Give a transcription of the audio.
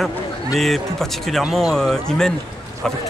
Mais plus particulièrement Imen, avec